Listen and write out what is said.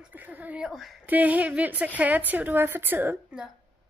Jo. Det er helt vildt, så kreativ du er for tiden. Nå.